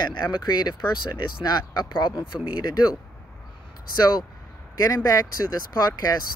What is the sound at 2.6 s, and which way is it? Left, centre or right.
Speech, left.